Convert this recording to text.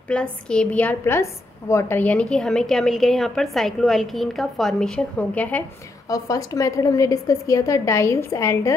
Plus KBr plus water, यानी कि हमें क्या मिल गया यहाँ पर, साइक्लोएल्कीन का फॉर्मेशन हो गया है। और फर्स्ट मेथड हमने डिस्कस किया था डाइल्स एल्डर।